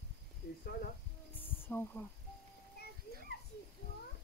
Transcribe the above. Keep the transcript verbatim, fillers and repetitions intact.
Et ça là? Ça, on voit.